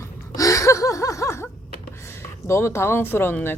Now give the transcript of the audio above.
너무 당황스럽네.